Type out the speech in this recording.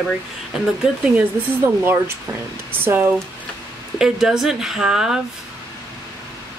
And the good thing is this is the large print, so it doesn't have